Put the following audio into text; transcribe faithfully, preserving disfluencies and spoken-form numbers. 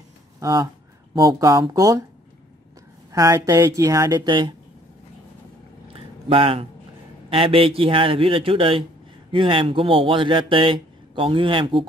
À, một cộng cos hai t chia hai đê tê bằng a bê chia hai thì viết ra trước đây. Nguyên hàm của một qua thì ra t, còn nguyên hàm của